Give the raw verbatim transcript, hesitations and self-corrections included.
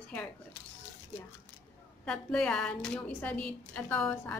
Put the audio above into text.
Hair clips. Yeah. Tatlo yan. Yung isa dito, ito sa